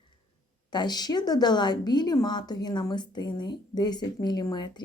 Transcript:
Та ще додала білі матові намистини 10 мм.